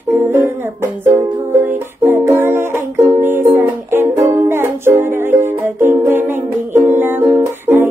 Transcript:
Cứ ngập ngừng rồi thôi, và có lẽ anh không biết rằng em cũng đang chờ đợi ở kênh bên anh bình yên lắm.